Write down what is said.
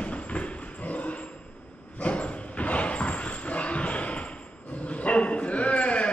Good.